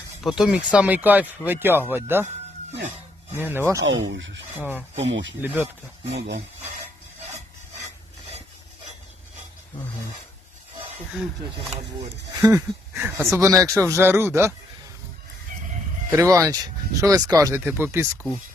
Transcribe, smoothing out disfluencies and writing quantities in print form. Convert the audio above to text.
Потім їх самий кайф витягувати, да? Ні. Ні, не важко? А ой же ж. А, Помощник. Лебедка. Ну да. Тут лучше, ніж на дворі. Особливо якщо в жару, да? Петро Іванович, що ви скажете по піску?